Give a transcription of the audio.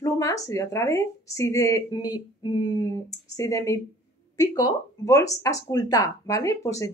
Plumas, sería otra vez, si de mi pico vols escoltar, ¿vale? Pues.